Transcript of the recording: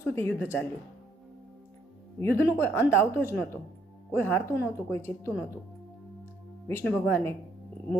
સુધી યુદ્ધ ચાલ્યું. યુદ્ધનો કોઈ અંત આવતો જ નહોતો. કોઈ હારતું નહોતું, કોઈ જીતતું નહોતું. વિષ્ણુ ભગવાને.